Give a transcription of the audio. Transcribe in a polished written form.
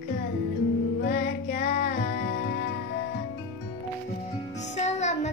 Keluarga. Selamat.